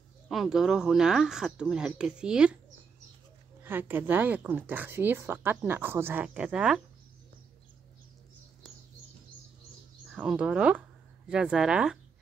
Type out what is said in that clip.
انظروا هنا أخذت منها الكثير، هكذا يكون التخفيف فقط، نأخذ هكذا. انظروا جزرة.